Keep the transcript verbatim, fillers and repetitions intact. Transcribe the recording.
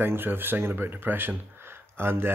Things with singing about depression, and uh,